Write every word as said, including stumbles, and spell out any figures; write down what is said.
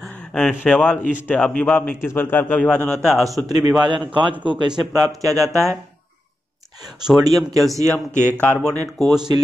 शैवाल, east, amoeba में किस प्रकार का विभाजन होता है? असूत्री विभाजन। कांच को कैसे प्राप्त किया जाता है? सोडियम कैल्शियम के कार्बोनेट को।